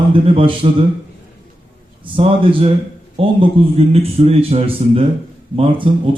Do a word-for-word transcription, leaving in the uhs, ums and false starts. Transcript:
Pandemi başladı. Sadece on dokuz günlük süre içerisinde Mart'ın